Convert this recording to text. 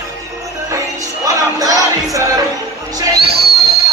ولا مداري سلامي.